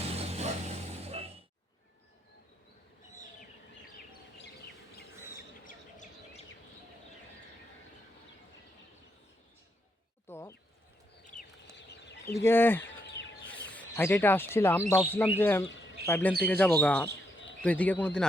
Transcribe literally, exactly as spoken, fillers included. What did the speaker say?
তো এদিকে হাইটে হাইটে আসছিলাম, ভাবছিলাম যে পাইপলাইন থেকে যাবো গা, তো এদিকে কোনোদিন।